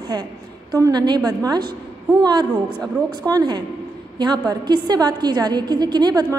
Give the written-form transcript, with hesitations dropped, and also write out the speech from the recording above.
है। तुम नन्हे बदमाश। Who are rogues? अब रोग्स कौन है? यहाँ पर किससे बात की जा रही है, किन्हें बदमाश?